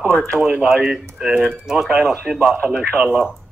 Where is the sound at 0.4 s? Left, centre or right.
Centre.